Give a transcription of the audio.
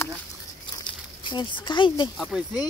El Skyde. Ah, pues sí.